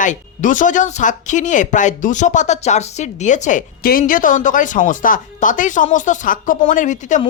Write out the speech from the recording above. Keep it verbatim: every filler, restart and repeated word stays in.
দুশো জন সাক্ষী নিয়ে প্রায় দুশো পাতা চার্জশিট দিয়েছে কেন্দ্রীয় তদন্তকারী সংস্থা। তাতেই সমস্ত সাক্ষ্য প্রমাণের ভিত্তিতে।